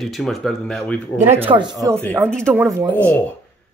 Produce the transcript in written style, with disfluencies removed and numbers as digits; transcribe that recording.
Do too much better than that. The next card is filthy. Aren't these the one of ones? Oh.